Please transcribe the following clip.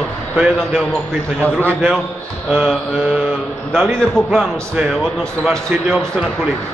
To je jedan deo mog pitanja. Drugi deo, da li ide po planu sve, odnosno vaš cilj je opstanak u ligi?